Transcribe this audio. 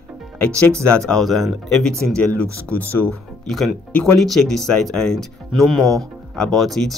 I checked that out and everything there looks good. So you can equally check the site and know more about it.